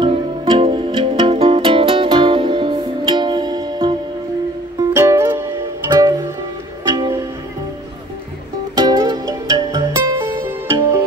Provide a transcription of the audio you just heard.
(no speech)